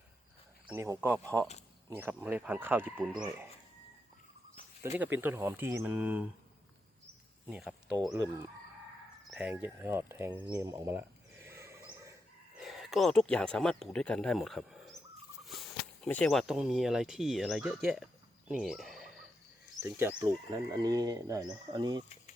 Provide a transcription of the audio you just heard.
อันนี้ผมก็เพาะนี่ครับเมล็ดพันธุ์ข้าวญี่ปุ่นด้วย ตัวนี้ก็เป็นต้นหอมที่มัน นี่ครับโตเริ่ม แทงยอดแทงเนี่ยออกมาละ ก็ทุกอย่างสามารถปลูกด้วยกันได้หมดครับ ไม่ใช่ว่าต้องมีอะไรที่อะไรเยอะแยะ นี่ ถึงจะปลูกนั้นอันนี้ได้เนาะอันนี้